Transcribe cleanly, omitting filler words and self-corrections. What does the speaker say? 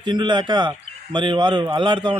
తిండి లేక మరి వారు అల్లాడుతూ.